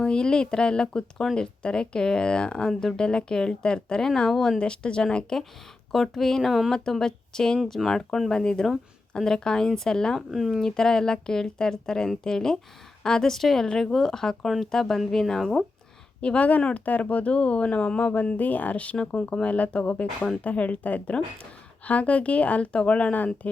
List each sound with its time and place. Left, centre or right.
0.0 s speech: centre
10.2 s speech: centre
10.6 s speech: centre
16.2 s speech: left